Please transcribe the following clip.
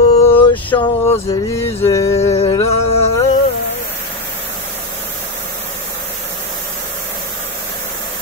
Aux Champs-Élysées, la, la, la.